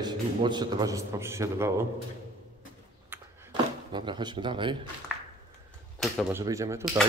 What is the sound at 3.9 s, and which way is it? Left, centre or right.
Speech, centre.